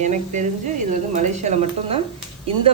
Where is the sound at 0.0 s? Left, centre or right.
Right.